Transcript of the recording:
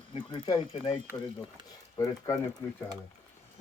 Не включається навіть передок. Передка не включали.